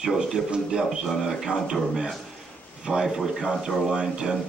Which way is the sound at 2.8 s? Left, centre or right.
Centre.